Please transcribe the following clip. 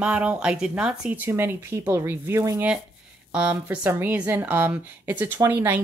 Model. I did not see too many people reviewing it for some reason. It's a 2019.